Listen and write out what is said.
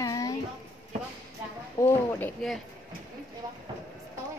Ô đẹp ghê.